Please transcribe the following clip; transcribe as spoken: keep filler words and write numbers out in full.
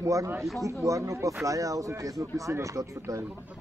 Morgen, ich druck morgen noch ein paar Flyer aus und geh noch ein bisschen in der Stadt verteilen.